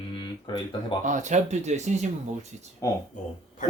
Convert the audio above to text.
그래 일단 해봐. 아 제아필드의 신심은 먹을 수 있지. 어. 어.